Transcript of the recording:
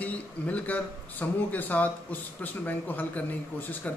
मिलकर समूह के साथ उस प्रश्न बैंक को हल करने की कोशिश करते।